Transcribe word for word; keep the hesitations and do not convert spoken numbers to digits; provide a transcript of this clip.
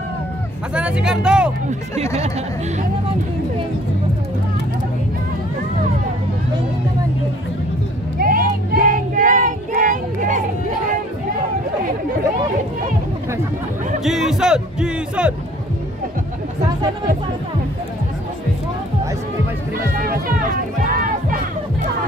Asan na si Cardo? Gang, gang, gang, gang, gang, gang. Jason! Jason! Sasa naman, sasa. Ice cream, ice cream, ice cream, ice cream, ice cream.